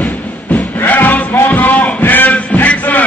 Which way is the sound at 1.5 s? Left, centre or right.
Left.